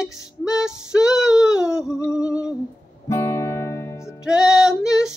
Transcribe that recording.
My soul. So drown this.